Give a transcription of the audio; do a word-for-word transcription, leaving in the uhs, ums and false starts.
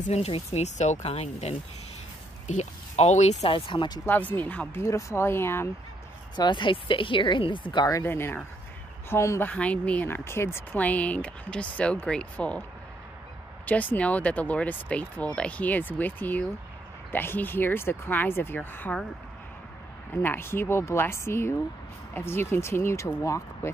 Husband treats me so kind, and he always says how much he loves me and how beautiful I am. So as I sit here in this garden and our home behind me and our kids playing, I'm just so grateful. Just know that the Lord is faithful, that he is with you, that he hears the cries of your heart, and that he will bless you as you continue to walk with